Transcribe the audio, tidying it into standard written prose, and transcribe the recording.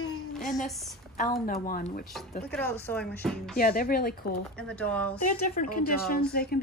And this Elna one, which... Look at all the sewing machines. Yeah, they're really cool. And the dolls. They're different conditions. Dolls. They can